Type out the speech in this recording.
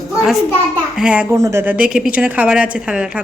হ্যাঁ গনু দাদা, দেখে পিছনে খাবার আছে থালা।